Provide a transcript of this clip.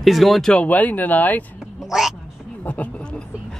He's going to a wedding tonight.